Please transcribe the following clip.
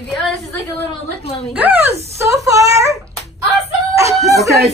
Oh, this is like a little look, mommy. Girls, so far. Awesome. Okay.